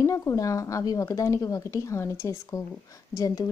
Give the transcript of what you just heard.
అయినా కూడా అవి ఒకదానికి ఒకటి హాని చేసుకోవు. జంతువులు.